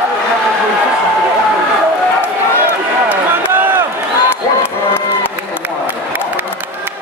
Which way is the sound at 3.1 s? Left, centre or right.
Right.